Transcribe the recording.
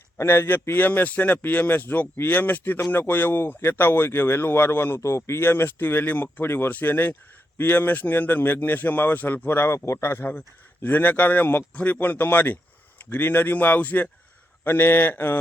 અને જે પીએમએસ છે ને, પીએમએસ, જો પીએમએસથી તમને કોઈ એવું કહેતા હોય કે વહેલું વારવાનું, તો પીએમએસથી વહેલી મગફળી વરસે નહીં. પીએમએસની અંદર મેગ્નેશિયમ આવે, સલ્ફર આવે, પોટાશ આવે, જેને કારણે મગફળી પણ તમારી ગ્રીનરીમાં આવશે અને